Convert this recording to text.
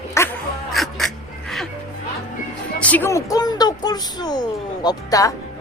지금은 꿈도 꿀 수 없다.